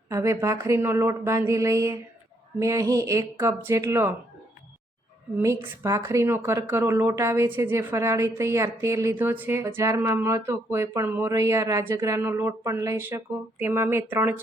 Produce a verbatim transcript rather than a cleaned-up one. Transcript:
હવે ભાખરીનો લોટ બાંધી લઈએ. મેં અહીં એક કપ જેટલો મિક્સ ભાખરીનો કરકરો લોટ આવે છે, જે ફરાળી તૈયાર, તે લીધો છે. બજારમાં મળતો કોઈ પણ મોરૈયા રાજગરાનો લોટ પણ લઈ શકો. તેમાં મેં ત્રણ.